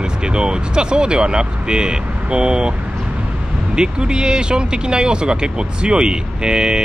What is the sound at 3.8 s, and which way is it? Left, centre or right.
Speech, right.